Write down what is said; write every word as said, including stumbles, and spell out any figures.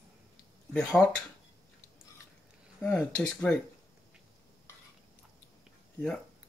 Be hot. Uh, it tastes great. Yeah.